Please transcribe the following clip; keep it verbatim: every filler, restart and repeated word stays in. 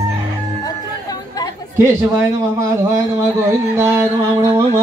केशवाय नमः, माधवाय नमः, गोविंदाय नमः, नमः.